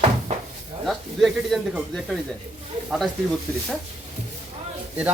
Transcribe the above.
Just দুই একটা design দেখাবো, দুই একটা ডিজাইন। 28, 30, 32। হ্যাঁ।